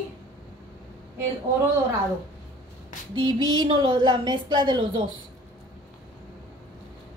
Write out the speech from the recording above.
El oro dorado. Divino la mezcla de los dos.